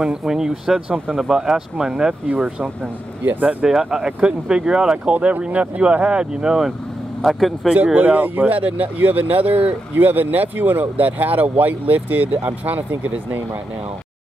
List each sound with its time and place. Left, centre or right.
0.0 s speech: centre
2.6 s speech: right
3.6 s speech: centre
5.1 s speech: right
5.5 s speech: right
7.2 s speech: centre
7.7 s speech: right